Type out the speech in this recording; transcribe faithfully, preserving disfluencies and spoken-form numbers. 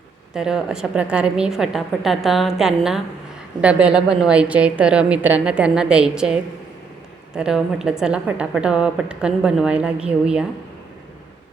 तर अशा प्रकारे मी फटाफट आता त्यांना डब्याला बनवायचे आहे, तर मित्रांना त्यांना द्यायचे आहेत. तर म्हटलं चला फटाफट पटकन बनवायला घेऊया.